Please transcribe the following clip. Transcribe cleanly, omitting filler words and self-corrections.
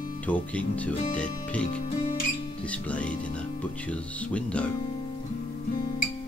Talking to a dead pig displayed in a butcher's window.